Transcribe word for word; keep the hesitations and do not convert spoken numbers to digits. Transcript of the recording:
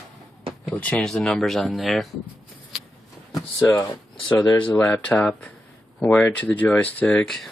It'll change the numbers on there. So, so there's the laptop wired to the joystick.